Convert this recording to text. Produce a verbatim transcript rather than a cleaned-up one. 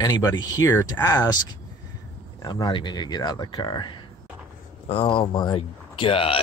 Anybody here to ask. I'm not even gonna get out of the car. Oh my God.